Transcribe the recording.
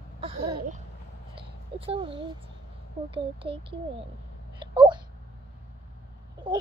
It's alright. We're gonna take you in. Oh!